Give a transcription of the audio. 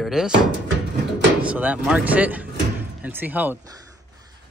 There it is. So that marks it. And see how